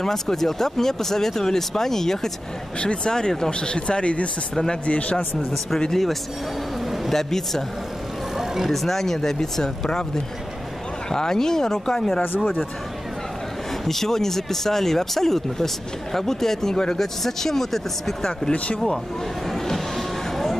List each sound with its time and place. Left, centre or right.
0.0 s speech: centre
2.8 s speech: left
5.9 s speech: centre
8.4 s a sound: centre
8.7 s speech: centre
13.8 s speech: centre